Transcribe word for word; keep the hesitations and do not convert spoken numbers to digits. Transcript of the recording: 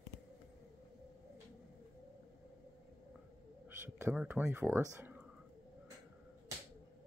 September twenty-fourth.